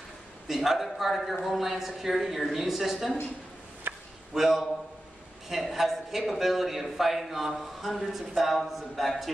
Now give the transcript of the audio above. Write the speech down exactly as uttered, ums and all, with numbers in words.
The other part of your homeland security, your immune system, will can, has the capability of fighting off hundreds of thousands of bacteria.